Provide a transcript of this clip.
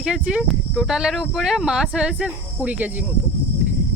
রেখেছি। টোটালের উপরে মাছ হয়েছে 20 কেজি মতো।